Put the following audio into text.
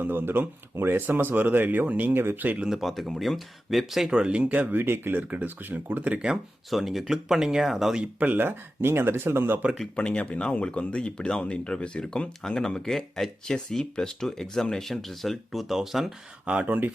வந்து வந்துடும். உங்களோட எஸ்எம்எஸ் வருதோ இல்லையோ, நீங்கள் வெப்சைட்லேருந்து பார்த்துக்க முடியும். வெப்சைட்டோட லிங்கை வீடியோ கீழே இருக்க டிஸ்கிரிப்ஷனில் கொடுத்துருக்கேன். ஸோ நீங்கள் கிளிக் பண்ணீங்க, அதாவது இப்போ இல்லை, நீங்கள் அந்த ரிசல்ட் வந்து அப்புறம் கிளிக் பண்ணீங்க அப்படின்னா உங்களுக்கு வந்து இப்படி தான் வந்து இன்டர்ஃபேஸ் இருக்கும். அங்கே நமக்கு HSC +2 examination result 2025.